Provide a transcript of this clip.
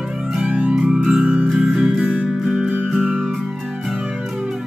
(no speech)